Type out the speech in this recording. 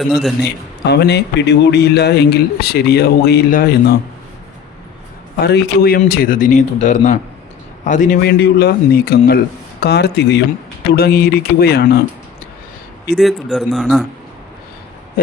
തന്നെ അവനെ പിടികൂടിയില്ല എങ്കിൽ ശരിയാവുകയില്ല എന്ന് അറിയിക്കുകയും ചെയ്തതിനെ തുടർന്ന് അതിനുവേണ്ടിയുള്ള നീക്കങ്ങൾ കാർത്തികയും തുടങ്ങിയിരിക്കുകയാണ്. ഇതേ തുടർന്നാണ്.